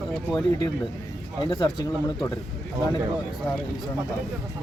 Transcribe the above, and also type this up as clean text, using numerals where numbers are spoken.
Point കിട്ടിയിട്ടുണ്ട്. അതിന്റെ സെർച്ചിങ്ങൾ നമ്മൾ തുടരും. അതാണ് ഇപ്പോൾ സാറ് ഈ ശ്രമം പറഞ്ഞത്.